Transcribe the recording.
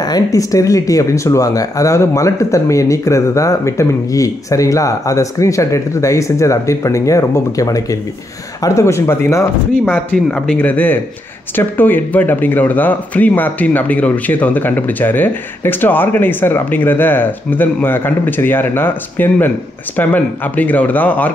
Anti sterility அப்படின்னு சொல்லுவாங்க. அதாவது மலட்டுத்தன்மையை நீக்கிறது தான் விட்டமின் இ. சரிங்களா? அதை ஸ்க்ரீன்ஷாட் எடுத்துகிட்டு தயவு செஞ்சு அதை அப்டேட் பண்ணுங்க, ரொம்ப முக்கியமான கேள்வி. அடுத்த கொஸ்டின் பார்த்தீங்கன்னா ஃப்ரீ மார்டின் அப்படிங்கிறது ஸ்டெப்டோ எட்வர்ட் அப்படிங்கிறவர் தான் ஃப்ரீ மார்டின் அப்படிங்கிற ஒரு விஷயத்தை வந்து கண்டுபிடிச்சாரு. நெக்ஸ்ட் ஆர்கனைசர் அப்படிங்கிறத முதல் கண்டுபிடிச்சது யாருன்னா ஸ்பெமன் அப்படிங்கிறவர் தான்.